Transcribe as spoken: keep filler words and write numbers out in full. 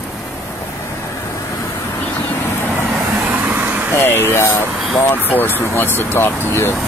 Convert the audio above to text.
Hey, uh, law enforcement wants to talk to you.